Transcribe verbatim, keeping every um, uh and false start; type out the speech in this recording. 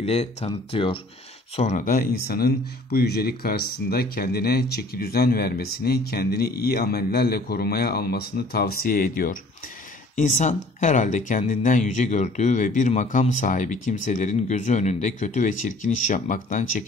Ile tanıtıyor. Sonra da insanın bu yücelik karşısında kendine çeki düzen vermesini, kendini iyi amellerle korumaya almasını tavsiye ediyor. İnsan herhalde kendinden yüce gördüğü ve bir makam sahibi kimselerin gözü önünde kötü ve çirkin iş yapmaktan çekinir.